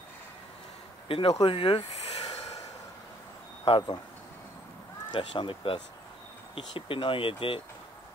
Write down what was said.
1900, pardon, yaşlandık biraz. 2017.